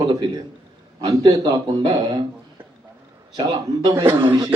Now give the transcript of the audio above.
Feel అయ్యాను. అంతేకాకుండా చాలా అందమైన మనిషి.